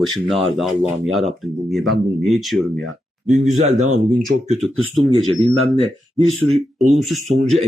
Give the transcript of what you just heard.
Başım ne ağrıdı Allah'ım ya Rabbim, ben bunu niye içiyorum ya? Dün güzeldi ama bugün çok kötü. Kustum gece bilmem ne. Bir sürü olumsuz sonucu.